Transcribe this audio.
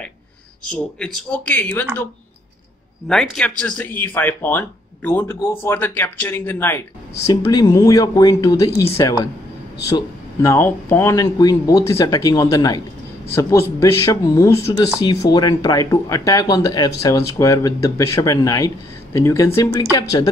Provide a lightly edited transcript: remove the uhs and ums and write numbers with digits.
So it's okay, even though knight captures the e5 pawn, don't go for the capturing the knight. Simply move your queen to the e7. So now pawn and queen both is attacking on the knight. Suppose bishop moves to the c4 and try to attack on the f7 square with the bishop and knight, then you can simply capture the